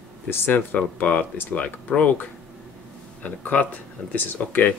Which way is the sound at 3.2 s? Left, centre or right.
Left.